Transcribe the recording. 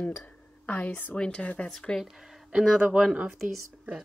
Ice, winter, that's great. Another one of these.